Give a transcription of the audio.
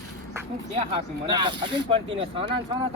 હું ક્યાં હાથું મને તો ખબર પડતી ને સોના ને સોના.